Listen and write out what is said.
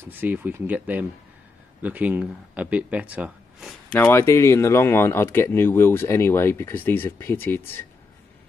And see if we can get them looking a bit better. Now ideally in the long run I'd get new wheels anyway, because these have pitted.